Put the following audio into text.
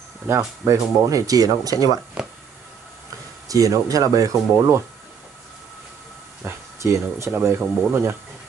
Thấy không? B04 thì chìa nó cũng sẽ như vậy, chìa nó cũng sẽ là B04 luôn. Đây, chìa nó cũng sẽ là B04 luôn nha.